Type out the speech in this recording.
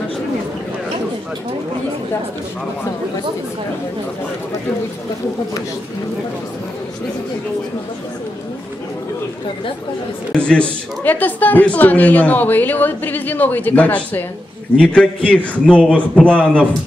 Здесь Это старые планы или новые? Или вы привезли новые декорации? Значит, никаких новых планов.